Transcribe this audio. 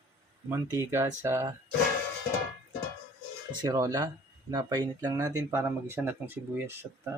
Mantika sa kaserola. Pinapainit lang natin para magisa na itong sibuyas at